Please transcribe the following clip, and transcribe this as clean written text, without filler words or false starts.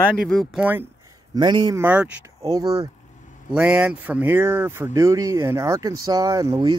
Rendezvous point. Many marched over land from here for duty in Arkansas and Louisiana.